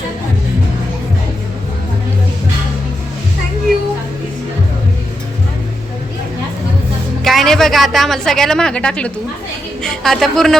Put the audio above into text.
Thank you. काय नाही बघा, आता आम्हाला सगळ्याला मागं टाकलं तू आता पूर्ण.